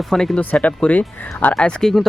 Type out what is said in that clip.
ফোনে কিন্তু set up করি। আর আজকে কিন্তু।